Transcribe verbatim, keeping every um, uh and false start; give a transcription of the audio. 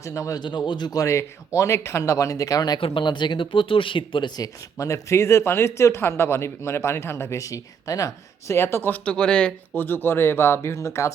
নামাজের জন্য অজু করে অনেক ঠান্ডা পানিতে, কারণ এখন বাংলাদেশে কিন্তু প্রচুর শীত পড়েছে, মানে ফ্রিজের পানির চেয়েও ঠান্ডা পানি, মানে পানি ঠান্ডা বেশি, তাই না? সো এত কষ্ট করে অজু করে বা বিভিন্ন কাজ।